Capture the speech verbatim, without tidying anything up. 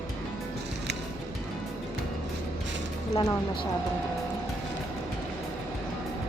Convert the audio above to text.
Wala naman masyadong.